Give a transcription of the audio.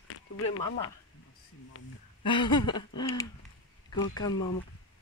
To bude mama. Asi mama. Kolkan mama.